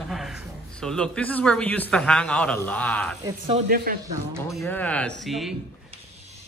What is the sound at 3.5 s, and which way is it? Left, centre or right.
Speech, right.